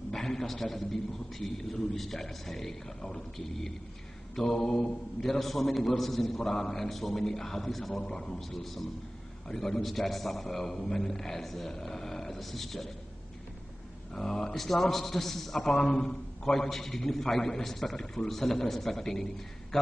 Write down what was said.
बहन का स्टेटस भी बहुत ही ज़रूरी स्टेटस है एक औरत के लिए। तो there are so many verses in Quran and so many ahadith about Prophet Muhammad regarding the status of a woman as a sister. Islam stresses upon quite dignified, respectful, self-respecting,